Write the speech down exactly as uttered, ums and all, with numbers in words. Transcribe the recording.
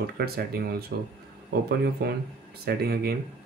Shortcut setting also. Open your phone setting again.